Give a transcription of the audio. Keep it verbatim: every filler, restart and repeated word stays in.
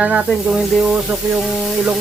Natin kung hindi usok yung ilong.